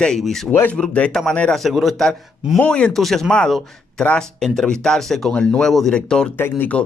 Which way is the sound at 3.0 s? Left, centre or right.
Centre.